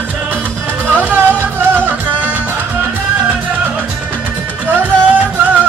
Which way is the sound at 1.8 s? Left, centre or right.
Right.